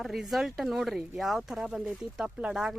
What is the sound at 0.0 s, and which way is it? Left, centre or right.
Speech, centre.